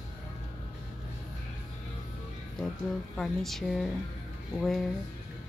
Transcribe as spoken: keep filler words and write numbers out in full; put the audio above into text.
The blue furniture where.